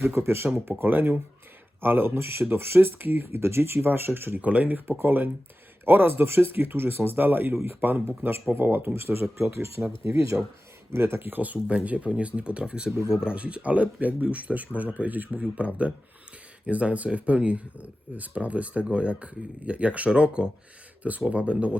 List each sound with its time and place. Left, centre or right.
0.0 s speech: right
0.8 s speech: right
4.4 s speech: right
4.9 s speech: right
7.5 s speech: right
7.8 s speech: right
9.5 s speech: right
10.3 s speech: right
10.9 s speech: right; by 13.3 s centre
13.3 s speech: right